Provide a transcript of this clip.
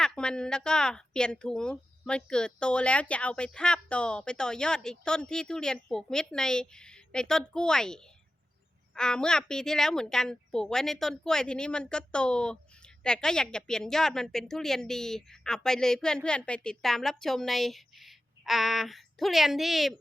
ากมันแล้วก็เปลี่ยนถุงมันเกิดโตแล้วจะเอาไปทาบต่อไปต่อยอดอีกต้นที่ทุเรียนปลูกมิดในต้นกล้วย เมื่อปีที่แล้วเหมือนกันปลูกไว้ในต้นกล้วยทีนี้มันก็โต แต่ก็อยากจะเปลี่ยนยอดมันเป็นทุเรียนดีเอาไปเลยเพื่อนๆไปติดตามรับชมใน ทุเรียนที่